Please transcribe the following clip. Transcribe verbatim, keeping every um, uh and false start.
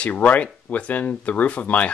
See right within the roof of my